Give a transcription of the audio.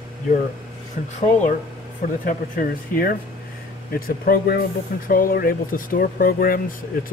Your controller for the temperature is here. It's a programmable controller, able to store programs. It's